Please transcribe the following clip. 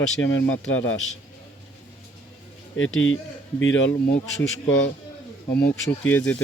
পটাশিয়ামের মাত্রা হ্রাস। এটি বিরল। মুখ শুষ্ক ও মুখ শুকিয়ে যেতে।